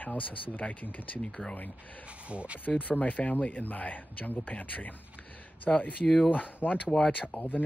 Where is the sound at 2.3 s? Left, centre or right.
Right.